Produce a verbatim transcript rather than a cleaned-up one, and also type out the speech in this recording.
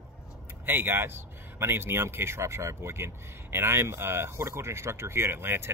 Hey guys, my name is Niamke Shropshire Boykin, and I'm a horticulture instructor here at Atlanta.